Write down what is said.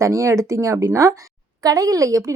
தனியாக எடுத்தீங்க அப்படின்னா கடைகளில் எப்படி